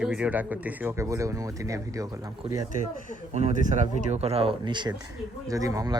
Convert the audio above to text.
ভিডিওটা করতেছি, ওকে বলে অনুমতি নিয়ে ভিডিও করলাম। কোরিয়াতে অনুমতি ছাড়া ভিডিও করাও নিষেধ, যদি মামলা।